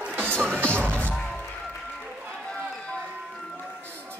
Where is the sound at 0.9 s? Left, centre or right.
Left.